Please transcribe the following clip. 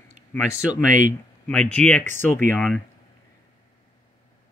My GX Sylveon.